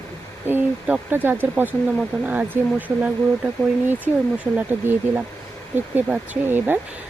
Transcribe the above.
এই টকটা যার যার পছন্দ মতন। আর যে মশলা গুঁড়োটা করে নিয়েছি ওই মশলাটা দিয়ে দিলাম, দেখতে পাচ্ছ। এবার